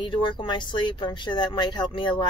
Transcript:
Need to work on my sleep. I'm sure that might help me a lot.